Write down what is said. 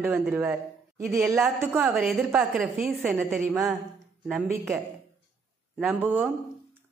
வந்துடுவார். இது எல்லாத்துக்கும் அவர் எதிர்பார்க்கிற ஃபீஸ் என்ன தெரியுமா? நம்பிக்கை. நம்புவோம்.